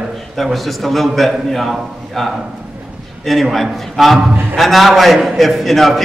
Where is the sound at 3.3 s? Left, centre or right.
Centre.